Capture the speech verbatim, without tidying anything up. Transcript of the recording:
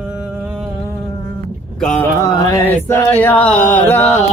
कहाँ ऐसा यारा।